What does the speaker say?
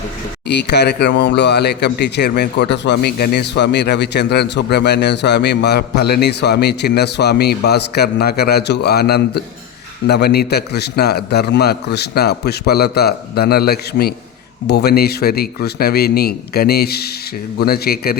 ఈ కార్యక్రమంలో ఆలయ కమిటీ చైర్మన్ కోటస్వామి, గణేష్ స్వామి, రవిచంద్రన్, సుబ్రహ్మణ్యం స్వామి, పళని స్వామి, చిన్నస్వామి, భాస్కర్, నాగరాజు, ఆనంద్, నవనీత కృష్ణ, ధర్మ కృష్ణ, పుష్పలత, ధనలక్ష్మి, భువనేశ్వరి, కృష్ణవేణి, గణేష్, గుణశేఖరి.